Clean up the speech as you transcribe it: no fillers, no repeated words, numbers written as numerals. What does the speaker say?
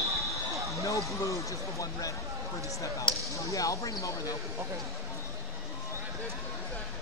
No blue, just the one red for the step out. So yeah, I'll bring them over though. Okay.